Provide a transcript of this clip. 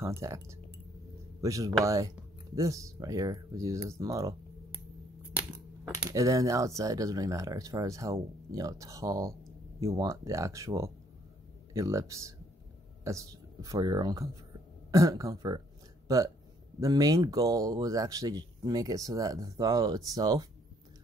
Contact, which is why this right here was used as the model. And then the outside doesn't really matter as far as how tall you want the actual ellipse as for your own comfort. But the main goal was actually to make it so that the throttle itself